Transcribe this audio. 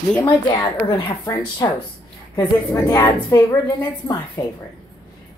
Me and my dad are going to have French toast because it's my dad's favorite and it's my favorite.